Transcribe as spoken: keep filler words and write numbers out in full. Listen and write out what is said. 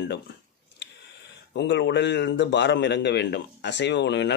உங்கள் உடலிலிருந்து பாரம் இறங்க வேண்டும். அசைவ உணவினால்.